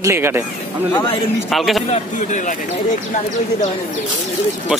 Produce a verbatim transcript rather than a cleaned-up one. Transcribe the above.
লেগে কাটে হালকা।